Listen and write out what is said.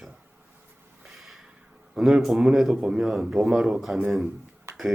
오늘 본문에도 보면 로마로 가는 그